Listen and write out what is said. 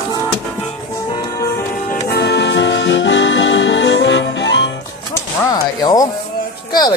All right, y'all. Got a